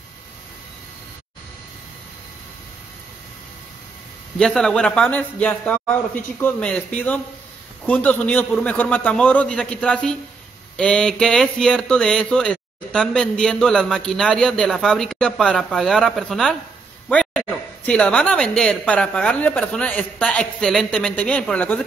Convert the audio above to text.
Ya está la güera Panes, ya está. Ahora sí, chicos, me despido. Juntos unidos por un mejor Matamoros, dice aquí Tracy. Que es cierto de eso, están vendiendo las maquinarias de la fábrica para pagar a personal. Bueno, si las van a vender para pagarle a personal está excelentemente bien, pero la cosa es